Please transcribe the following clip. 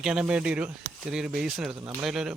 വേണ്ടി ഒരു ചെറിയൊരു ബേസിൻ എടുത്തിട്ടുണ്ട്. നമ്മുടെ കയ്യിലൊരു.